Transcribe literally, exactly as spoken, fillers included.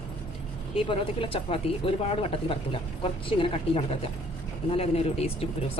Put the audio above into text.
ഈ പൊറോട്ടയ്ക്കുള്ള ചപ്പാത്തി ഒരുപാട് വട്ടത്തിൽ പരത്തൂല, കുറച്ചിങ്ങനെ കട്ടിയിലാണ് പരത്തുക. എന്നാലേ അതിനൊരു ടേസ്റ്റും ഒരു.